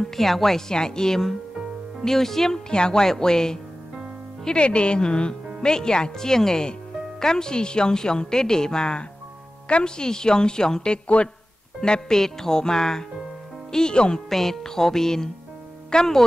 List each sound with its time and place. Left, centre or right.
0.0 s a woman's voice: centre
2.7 s a woman's voice: left
4.6 s a woman's voice: left
14.3 s a woman's voice: centre